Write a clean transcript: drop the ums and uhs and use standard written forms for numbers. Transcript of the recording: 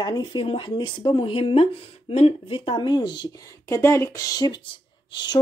يعني فيهم واحد النسبة مهمة من فيتامين جي. كذلك الشبت.